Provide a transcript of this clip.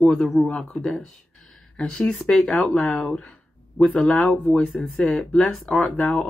Or the Ruach Qodesh. And she spake out loud with a loud voice and said, Blessed art thou